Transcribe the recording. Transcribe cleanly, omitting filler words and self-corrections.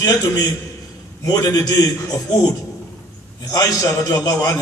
Dear to me more than the day of Uhud. And Aisha radiallahu anha.